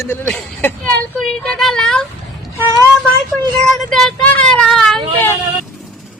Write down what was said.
20 টাকা লাও। হ্যাঁ ভাই, 20 টাকা।